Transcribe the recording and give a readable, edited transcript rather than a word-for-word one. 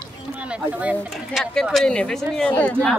এক করে নে, বেশি নিয়ে।